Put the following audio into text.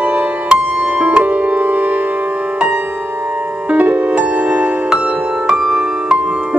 (no speech)